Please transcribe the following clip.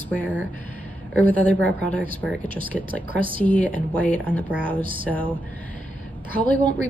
Where, or with other brow products where it just gets like crusty and white on the brows. So probably won't